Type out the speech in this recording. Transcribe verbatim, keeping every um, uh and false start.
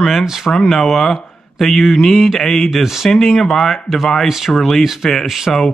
From NOAA that you need a descending device to release fish. So.